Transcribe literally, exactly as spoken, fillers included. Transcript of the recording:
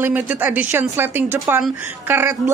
Limited edition sleting depan karet.